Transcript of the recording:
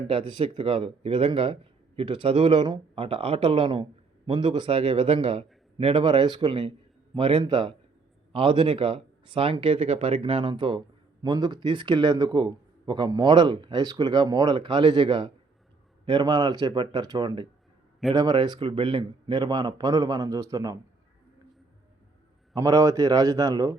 అంటే అతిశక్తి కాదు. ఈ విధంగా ఇటు చదువులోనూ అటు ఆటల్లోనూ ముందుకు సాగే విధంగా నిడమర్రు హై స్కూల్ని మరింత ఆధునిక సాంకేతిక పరిజ్ఞానంతో ముందుకు తీసుకెళ్లేందుకు ఒక మోడల్ హై స్కూల్గా, మోడల్ కాలేజీగా నిర్మాణాలు చేపట్టారు. చూడండి, నిడమర్రు high school building నిర్మాణ పనులు మనం చూస్తున్నాం. అమరావతి రాజధానిలో.